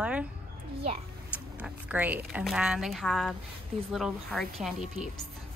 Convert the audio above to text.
Yeah. That's great. And then they have these little hard candy Peeps.